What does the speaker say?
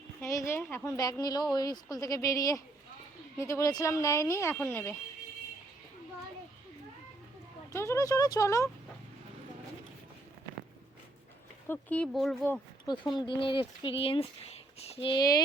এই যে এখন ব্যাগ নিল, ওই স্কুল থেকে বেরিয়ে নিতে বলেছিলাম, নেয়নি, এখন নেবে। চলো চলো চলো চলো। তো কি বলবো, প্রথম দিনের এক্সপিরিয়েন্স সে।